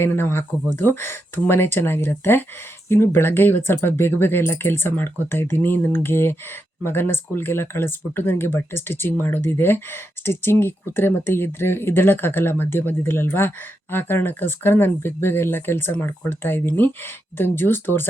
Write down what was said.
ನಾವು ಹಾಕೋಬೋದು, ತುಂಬಾ ಚೆನ್ನಾಗಿರುತ್ತೆ. ಇನ್ನು ಬೆಳಗ್ಗೆ ಇವತ್ತು ಸ್ವಲ್ಪ ಬೇಗ ಬೇಗ ಎಲ್ಲ ಕೆಲಸ ಮಾಡ್ಕೋತಾ ಇದ್ದೀನಿ. ನನಗೆ ಮಗನ ಸ್ಕೂಲ್ಗೆಲ್ಲ ಕಳಿಸ್ಬಿಟ್ಟು ನನಗೆ ಬಟ್ಟೆ ಸ್ಟಿಚಿಂಗ್ ಮಾಡೋದಿದೆ. ಸ್ಟಿಚಿಂಗಿಗೆ ಕೂತ್ರೆ ಮತ್ತೆ ಎದ್ದೇಳೋಕ್ಕಾಗಲ್ಲ ಮಧ್ಯ ಮಧ್ಯದಲ್ಲಲ್ವಾ, ಆ ಕಾರಣಕ್ಕೋಸ್ಕರ ನಾನು ಬೇಗ ಬೇಗ ಎಲ್ಲ ಕೆಲಸ ಮಾಡ್ಕೊಳ್ತಾ ಇದ್ದೀನಿ. ಇದೊಂದು ಜ್ಯೂಸ್ ತೋರ್ಸ.